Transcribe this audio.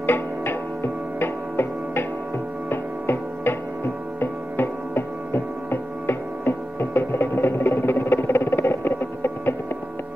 (no speech)